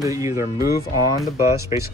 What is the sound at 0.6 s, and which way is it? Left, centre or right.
Speech, left.